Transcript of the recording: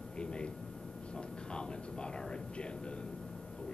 He made some comments about our agenda and what we